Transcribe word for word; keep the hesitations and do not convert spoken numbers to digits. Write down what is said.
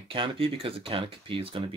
canopy because the canopy is gonna be